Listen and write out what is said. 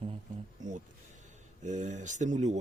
От. Стимулювати.